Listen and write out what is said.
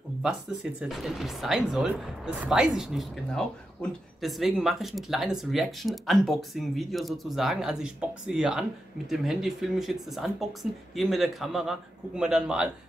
Und was das jetzt letztendlich sein soll, das weiß ich nicht genau. Und deswegen mache ich ein kleines Reaction-Unboxing-Video sozusagen. Also ich boxe hier an, mit dem Handy filme ich jetzt das Unboxen, hier mit der Kamera gucken wir dann mal,